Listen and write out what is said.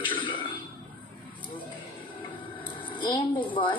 வச்சிடுங்க. ஏன் big pass?